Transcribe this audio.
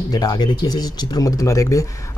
যেটা আগে দেখিয়েছি চিত্রের মধ্যে তোমরা দেখবে।